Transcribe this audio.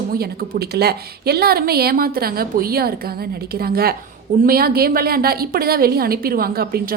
எனக்கு பிடிக்கல. எல்லாருமே ஏமாத்துறாங்க, பொய்யா இருக்காங்க, நடிக்கிறாங்க. உண்மையா கேம் விளையாண்டா இப்படிதான் வெளியே அனுப்பிடுவாங்க அப்படின்ற.